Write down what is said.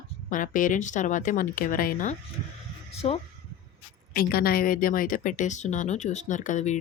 మన పేరెంట్స్ తర్వాతే మనకి ఎవరైనా. సో ఇంకా నైవేద్యం అయితే పెట్టేస్తున్నాను. చూస్తున్నారు కదా.